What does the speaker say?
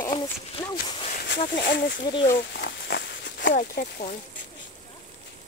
End this. No, I'm not gonna end this video till I catch one.